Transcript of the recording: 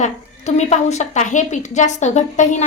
तुम्ही पाहू शकता, हे पीठ जास्त घट्टही नाही.